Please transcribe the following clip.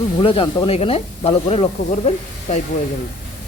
ভুলে যান তখন এখানে ভালো করে লক্ষ্য করবেন, তাই পেয়ে যাবেন।